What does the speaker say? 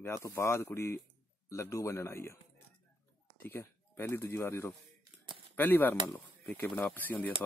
ویاہ توں بعد کڑی لڈو ونڈن آئی آ، ٹھیک ہے۔ پہلی دوجی وار، جدوں پہلی وار من لو پیکے پنڈ واپسی ہوندی آ۔